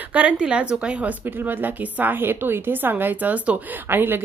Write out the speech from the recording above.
कारण तिला जो काही हॉस्पिटलमधला किस्सा आहे तो इथे सांगायचा असतो आणि लगेच.